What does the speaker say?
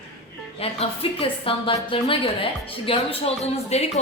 Yani Afrika standartlarına göre şu görmüş olduğunuz deri.